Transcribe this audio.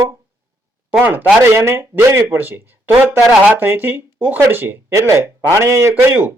પણ તારે એને દેવી પડશે, તો જ તારા હાથ અહીંથી ઉખડશે. એટલે વાણિયાએ કહ્યું.